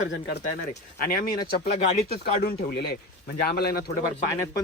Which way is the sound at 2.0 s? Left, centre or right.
Left.